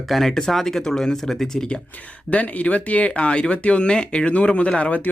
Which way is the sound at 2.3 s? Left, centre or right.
Left.